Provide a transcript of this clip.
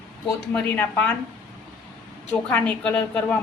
કોથમરીના પાન, ચોખાને colour કરવા.